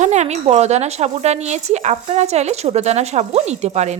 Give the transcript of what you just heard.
এখানে আমি বড় দানা সাবুটা নিয়েছি, আপনারা চাইলে ছোটো দানা সাবুও নিতে পারেন।